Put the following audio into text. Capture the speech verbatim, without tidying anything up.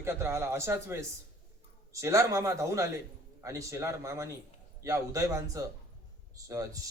डोक्यात राहिला. अशाच वेळेस शेलार मामा धावून आले आणि शेलार मामानी या उदयभानचं.